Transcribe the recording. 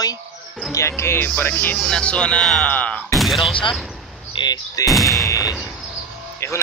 Hoy, ya que por aquí es una zona peligrosa, es una